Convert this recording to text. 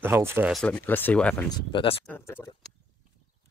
The holes first. Let's see what happens. But that's.